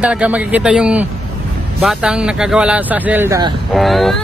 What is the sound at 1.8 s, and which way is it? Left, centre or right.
Speech, centre.